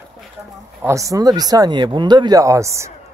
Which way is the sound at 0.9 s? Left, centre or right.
Right.